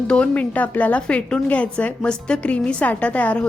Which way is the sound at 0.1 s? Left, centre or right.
Centre.